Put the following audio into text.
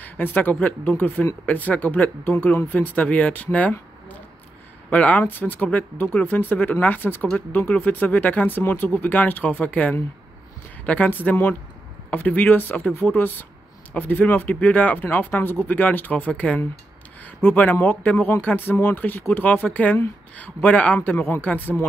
Wenn es da komplett dunkel und finster wird, ne? Weil abends, wenn es komplett dunkel und finster wird und nachts, wenn es komplett dunkel und finster wird, da kannst du den Mond so gut wie gar nicht drauf erkennen. Da kannst du den Mond auf den Videos, auf den Fotos, auf die Filme, auf die Bilder, auf den Aufnahmen so gut wie gar nicht drauf erkennen. Nur bei der Morgendämmerung kannst du den Mond richtig gut drauf erkennen und bei der Abenddämmerung kannst du den Mond